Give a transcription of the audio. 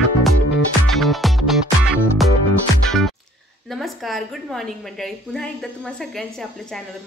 नमस्कार, good morning मंडळी. पुन्हा एकदा तुम्हा सगळ्यांचे आपल्या चॅनलवर.